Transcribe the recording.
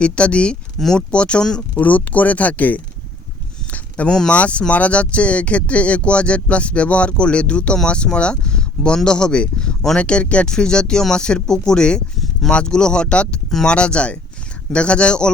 ইত্যাদি মুট পচন রোধ করে থাকে এবং মাছ মারা যাচ্ছে, এক্ষেত্রে একুয়াজেট প্লাস ব্যবহার করলে দ্রুত মাছ মারা বন্ধ হবে। অনেকের ক্যাটফিশ জাতীয় মাছের পুকুরে মাছগুলো হঠাৎ মারা যায়, দেখা যায়।